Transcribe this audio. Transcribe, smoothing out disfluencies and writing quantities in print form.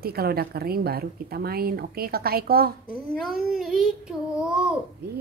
Nanti kalau udah kering baru kita main. Oke, Kakak Eko? Itu.